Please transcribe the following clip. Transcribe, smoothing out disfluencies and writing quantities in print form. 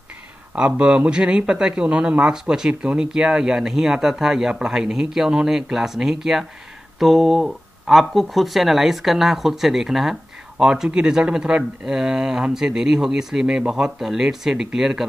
अब मुझे नहीं पता कि उन्होंने मार्क्स को अचीव क्यों नहीं किया, या नहीं आता था, या पढ़ाई नहीं किया उन्होंने, क्लास नहीं किया। तो आपको खुद से एनालाइज करना है, खुद से देखना है। और चूंकि रिज़ल्ट में थोड़ा हमसे देरी होगी, इसलिए मैं बहुत लेट से डिक्लेयर कर।